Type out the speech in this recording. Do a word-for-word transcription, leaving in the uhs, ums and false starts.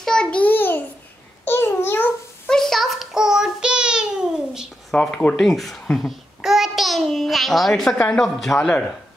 So these is new for soft curtains. Soft coatings. Curtains. Uh, it's a kind of jhalar.